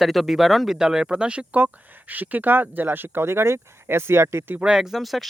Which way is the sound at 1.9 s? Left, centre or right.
Right.